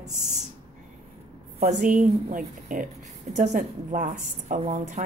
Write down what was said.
It's fuzzy, like it doesn't last a long time.